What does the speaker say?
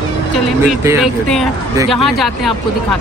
चलें फिर देखते हैं, जहाँ जाते हैं आपको दिखाते।